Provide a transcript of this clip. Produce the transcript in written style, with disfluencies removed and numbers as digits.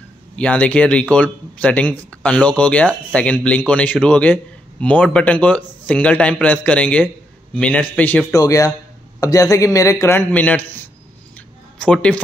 यहाँ देखिए recall settings unlock हो गया, सेकंड ब्लिंक होने शुरू हो गए। मोड बटन को single time press करेंगे, मिनट्स पे शिफ्ट हो गया। अब जैसे कि मेरे करंट मिनट्स 45।